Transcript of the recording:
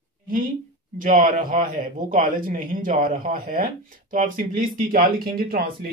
नहीं जा रहा है, वो कॉलेज नहीं जा रहा है। तो आप सिंपली इसकी क्या लिखेंगे ट्रांसलेशन।